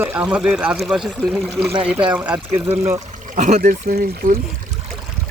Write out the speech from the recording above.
আমাদের আশেপাশে swimming pool না, এটা আজকের জন্য আমাদের সুইমিং পুল।